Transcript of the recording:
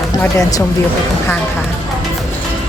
เราเดินชมวิวไปพลางๆค่ะ